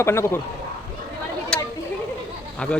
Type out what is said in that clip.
पण नको करू. अगं.